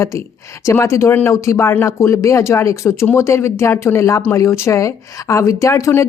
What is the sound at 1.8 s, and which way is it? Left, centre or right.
Speech, left.